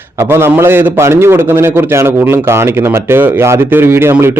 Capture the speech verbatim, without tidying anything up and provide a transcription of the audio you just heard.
അപ്പോൾ നമ്മൾ ഇത് പണിഞ്ഞു കൊടുക്കുന്നതിനെ കുറിച്ചാണ് കൂടുതലും കാണിക്കുന്നത്. മറ്റേ ആദ്യത്തെ ഒരു വീഡിയോ നമ്മൾ ഇട്ട്.